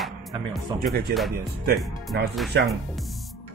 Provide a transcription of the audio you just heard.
他没有送，你就可以接到电视。对，然后是像。